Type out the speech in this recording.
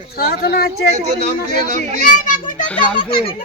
নাম কি? নাম কি?